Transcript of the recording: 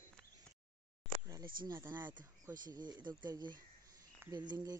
ꯄꯨꯔꯥ ꯂꯩꯆꯤꯟ ꯉꯥꯛꯇ ꯉꯥꯏꯔꯦ ꯑꯗꯣ ꯑꯩꯈꯣꯏ ꯁꯤꯒꯤ ꯗꯣꯛꯇꯔꯒꯤ ꯕꯤꯜꯗꯤꯡ꯫